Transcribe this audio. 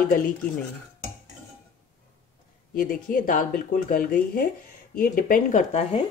गली की नहीं। ये देखिए दाल बिल्कुल गल गई है। ये डिपेंड करता है।